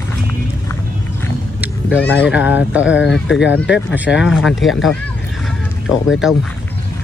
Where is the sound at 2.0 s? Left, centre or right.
Centre.